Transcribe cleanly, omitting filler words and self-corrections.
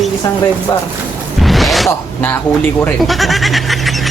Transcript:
Isang red bar. Eto, nahuli ko rin.